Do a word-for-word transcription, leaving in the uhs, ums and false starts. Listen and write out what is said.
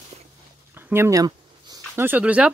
Ням-ням. Ну все, друзья.